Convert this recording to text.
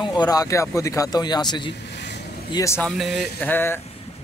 और आके आपको दिखाता हूँ यहाँ से जी। ये सामने है।